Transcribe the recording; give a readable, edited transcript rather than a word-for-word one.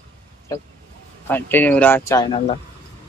Continue राहा चॅनलला.